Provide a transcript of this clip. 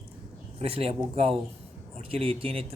Presley Abugao, Archie Tinit.